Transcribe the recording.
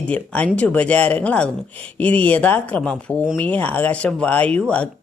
അഞ്ചുപചാരങ്ങളാകുന്നു. ഇത് യഥാക്രമം ഭൂമി, ആകാശം, വായു,